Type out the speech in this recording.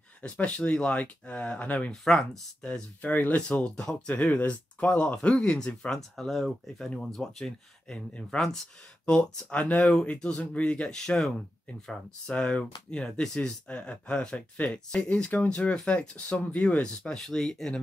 Especially like, I know in France, there's very little Doctor Who. There's quite a lot of Whovians in France. Hello, if anyone's watching in France. But I know it doesn't really get shown in France. So, you know, this is a perfect fit. It is going to affect some viewers, especially in